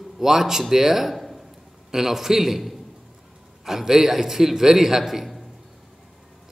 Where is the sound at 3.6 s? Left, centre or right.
Centre.